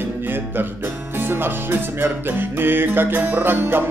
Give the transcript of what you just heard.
Не дождетесь нашей смерти, никаким врагам.